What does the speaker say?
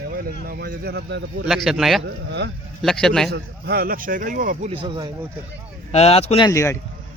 बैलाचं नाव माझ्या ध्यानात नाही आता पोरं. लक्षात नाही का? हा? लक्षात नाही. हा, लक्ष आहे का? युवा पोलिसाचा आहे बहुतेक. आज कोणी आणली गाडी?